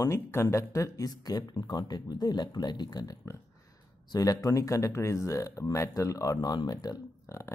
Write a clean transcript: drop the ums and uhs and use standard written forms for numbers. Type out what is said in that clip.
Electronic conductor is kept in contact with the electrolytic conductor. So electronic conductor is metal or non-metal.